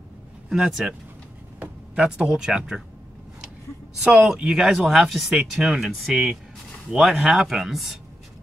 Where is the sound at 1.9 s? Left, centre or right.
Centre.